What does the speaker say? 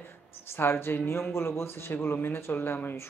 Sir যে নিয়মগুলো বলছে সেগুলো মেনে চললে আমি।